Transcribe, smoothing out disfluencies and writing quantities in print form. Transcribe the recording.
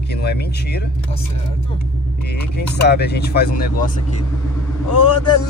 Que não é mentira. Tá certo. E quem sabe a gente faz um negócio aqui. Ô,